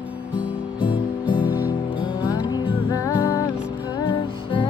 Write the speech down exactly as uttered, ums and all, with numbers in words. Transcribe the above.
The one you love's perfect.